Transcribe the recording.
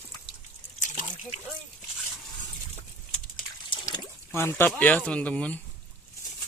Mantap ya teman-teman.